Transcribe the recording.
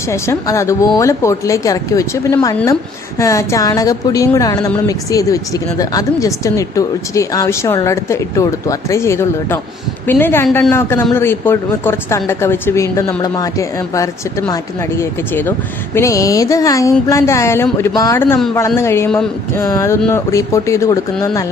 ശേഷം അത് അതുപോലെ പോട്ടിലേക്ക് ഇറക്കി വെച്ചു. പിന്നെ മണ്ണും ചാണകപ്പൊടിയും കൂടാണ് നമ്മൾ മിക്സ് ചെയ്ത് വെച്ചിരിക്കുന്നത്. അതും ജസ്റ്റ് ഒന്ന് ഇട്ടു, ഇച്ചിരി ആവശ്യമുള്ളിടത്ത് ഇട്ട് കൊടുത്തു, അത്രേ ചെയ്തുള്ളൂ കേട്ടോ. പിന്നെ രണ്ടെണ്ണമൊക്കെ നമ്മൾ റീപോർട്ട് കുറച്ച് തണ്ടൊക്കെ വെച്ച് വീണ്ടും നമ്മൾ മാറ്റി പറിച്ചിട്ട് മാറ്റി നടുകയൊക്കെ ചെയ്തു. പിന്നെ ഏത് ഹാങ്ങിങ് പ്ലാന്റ് ആയാലും ഒരുപാട് നമ്മൾ വളർന്നു കഴിയുമ്പം അതൊന്ന് റീപോർട്ട് ചെയ്ത് കൊടുക്കുന്നത്.